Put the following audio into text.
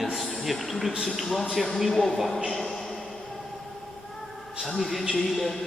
Jest w niektórych sytuacjach miłować. Sami wiecie, ile